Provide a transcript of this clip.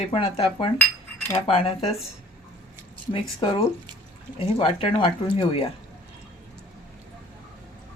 ते पण आता आपण ह्या पाण्यातच मिक्स करून हे वाटण वाटून घेऊया.